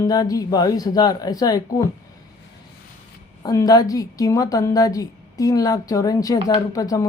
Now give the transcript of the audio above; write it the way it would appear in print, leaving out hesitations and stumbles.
अंदाजी 22,000 असा एकूण अंदाजी किंमत अंदाजी 3,84,000 रुपयाचा.